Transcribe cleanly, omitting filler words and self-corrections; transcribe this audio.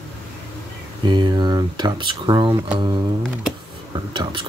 And Topps Chrome of, or Topps.